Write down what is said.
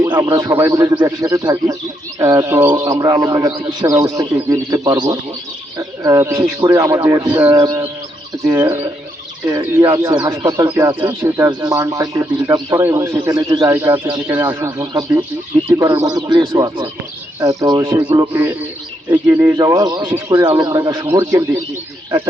আমরা সবাই মিলে যদি একসাথে থাকি তো আমরা আলমডাঙ্গার চিকিৎসা ব্যবস্থাকে এগিয়ে নিতে পারবো। বিশেষ করে আমাদের যে ইয়ে আছে, হাসপাতালটি আছে, সেটার মানটাকে বিল্ড আপ করা এবং সেখানে যে জায়গা আছে সেখানে আসন সংখ্যা বৃদ্ধি করার মতো প্লেসও আছে, তো সেগুলোকে এগিয়ে নিয়ে যাওয়া, বিশেষ করে আলমডাঙ্গা শহর কেন্দ্রিক একটা।